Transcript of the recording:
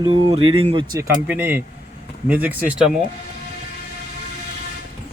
Reading వచ్చి company music system.